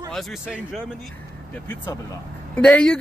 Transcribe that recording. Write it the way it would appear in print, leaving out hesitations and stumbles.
As we say in Germany, der Pizzabelag. There you